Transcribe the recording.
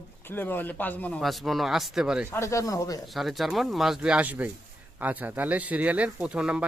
খেলে হলে 5 মণ হবে। 5 মণ আসতে পারে। 4.5 মণ হবে। 4.5 মণ মাস্ট বি আসবেই। আচ্ছা, তাহলে সিরিয়ালের প্রথম নাম্বার।